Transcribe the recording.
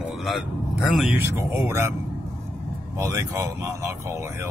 And I apparently used to go over that, well, they call it a mountain, I'll call it a hill.